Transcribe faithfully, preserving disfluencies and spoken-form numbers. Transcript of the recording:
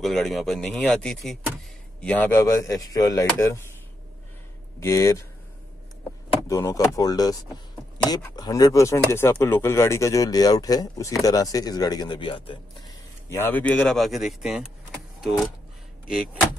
गाड़ी में यहाँ पर नहीं आती थी। यहाँ पे आपका एस्ट्रे और लाइटर, गियर, दोनों कप होल्डर्स, ये हंड्रेड परसेंट जैसे आपको लोकल गाड़ी का जो लेआउट है उसी तरह से इस गाड़ी के अंदर भी आता है। यहाँ पे भी अगर आप आके देखते हैं तो एक।